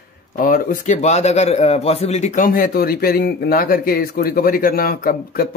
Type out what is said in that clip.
और उसके बाद अगर पॉसिबिलिटी कम है तो रिपेयरिंग ना करके इसको रिकवरी करना कब।